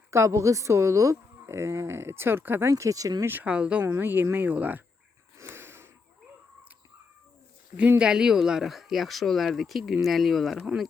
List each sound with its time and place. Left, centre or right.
0.1 s speech: right
3.4 s speech: centre
4.0 s speech: right
5.4 s snort: right
7.9 s speech: centre